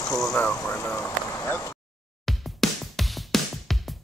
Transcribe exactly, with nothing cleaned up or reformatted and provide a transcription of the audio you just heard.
Pulling out right now.